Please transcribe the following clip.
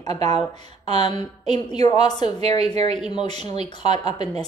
about. You're also very, very emotionally caught up in this.